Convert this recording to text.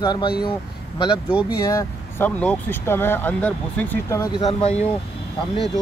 किसान भाइयों, मतलब जो भी है सब लॉक सिस्टम है, अंदर बुशिंग सिस्टम है किसान भाइयों। हमने जो।